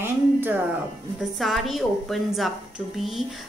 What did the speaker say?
And the sari opens up to be